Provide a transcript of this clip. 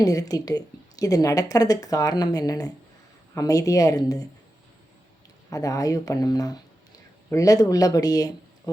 நிறுத்திட்டு இது நடக்கிறதுக்கு காரணம் என்னென்னு அமைதியாக இருந்து அதை ஆய்வு பண்ணோம்னா உள்ளது உள்ளபடியே.